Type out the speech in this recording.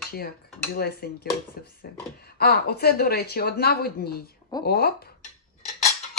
Чи як? Білесеньке оце все. А, оце, до речі, одна в одній. Оп. Оп.